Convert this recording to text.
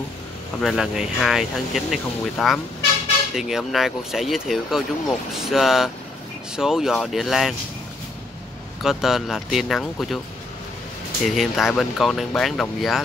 Hôm nay là ngày 2 tháng 9 2018. Thì ngày hôm nay con sẽ giới thiệu cô chú một số giò địa lan có tên là tia nắng của chú. Thì hiện tại bên con đang bán đồng giá.